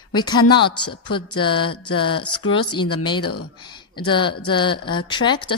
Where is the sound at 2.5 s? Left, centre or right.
Centre.